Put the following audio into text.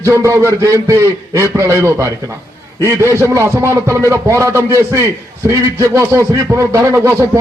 జగజ్జీవన్ రావు గారి జయంతి ఏప్రిల్ 5వ తారీఖున. ఈ దేశంలో అసమానతల మీద పోరాటం చేసి స్త్రీ విద్య కోసం, స్త్రీ పునరుద్ధరణ కోసం.